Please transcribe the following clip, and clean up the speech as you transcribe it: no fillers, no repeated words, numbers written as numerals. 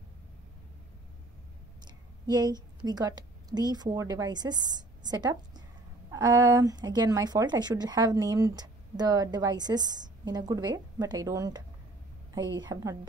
Yay, we got the 4 devices set up. Again, my fault. I should have named the devices in a good way, but I have not.